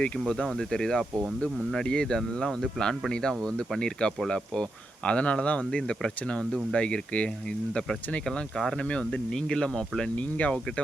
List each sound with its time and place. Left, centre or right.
0.0 s speech: centre
8.2 s speech: centre
10.2 s speech: left